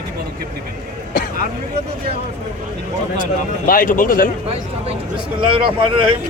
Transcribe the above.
পদক্ষেপ নেবেন? ভাই, একটু বলতে দেন। বিসমিল্লাহির রহমানির রহিম।